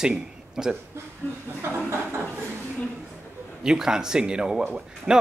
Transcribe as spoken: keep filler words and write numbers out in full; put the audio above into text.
Sing. I said, you can't sing, you know. What, what? No.